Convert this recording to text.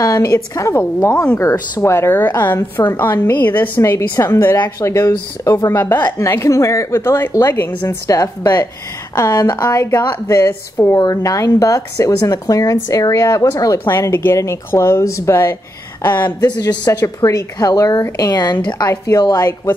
It's kind of a longer sweater. For on me, this may be something that actually goes over my butt and I can wear it with the leggings and stuff. But I got this for $9. It was in the clearance area. I wasn't really planning to get any clothes, but this is just such a pretty color, and I feel like with